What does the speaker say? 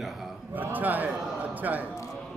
रहा। अच्छा है, अच्छा है।